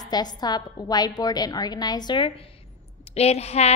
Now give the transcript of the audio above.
Desktop Whiteboard and Organizer. It has